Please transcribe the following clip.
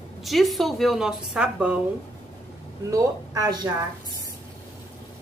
Dissolver o nosso sabão no Ajax.